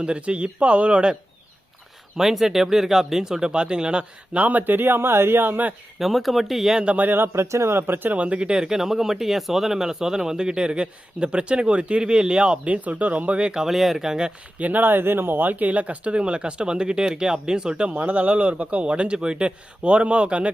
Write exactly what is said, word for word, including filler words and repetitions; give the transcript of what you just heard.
வந்துருச்சு. இப்போ அவரோட மைண்ட் செட் எப்படி இருக்கா அப்படின்னு சொல்லிட்டு பார்த்தீங்கன்னா, நாம தெரியாமல் அறியாமல் நமக்கு மட்டும் ஏன் இந்த மாதிரியெல்லாம் பிரச்சனை மேலே பிரச்சனை வந்துக்கிட்டே இருக்குது, நமக்கு மட்டும் ஏன் சோதனை மேலே சோதனை வந்துக்கிட்டே இருக்குது, இந்த பிரச்சனைக்கு ஒரு தீர்வே இல்லையா அப்படின்னு சொல்லிட்டு ரொம்பவே கவலையாக இருக்காங்க. என்னடா இது, நம்ம வாழ்க்கையில் கஷ்டத்துக்கு மேலே கஷ்டம் வந்துக்கிட்டே இருக்கே அப்படின்னு சொல்லிட்டு மனதளவில் ஒரு பக்கம் உடஞ்சி போயிட்டு ஓரமாக உட்காந்து.